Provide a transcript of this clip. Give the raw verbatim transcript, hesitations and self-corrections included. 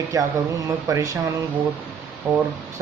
क्या करूं, मैं परेशान हूँ बहुत। और।